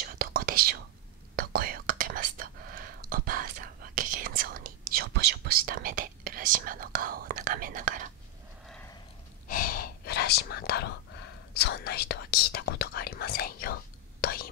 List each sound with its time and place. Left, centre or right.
0.0 s whispering: right
9.5 s whispering: left
11.5 s speech: left
14.2 s whispering: left